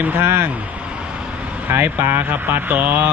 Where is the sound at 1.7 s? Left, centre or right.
Right.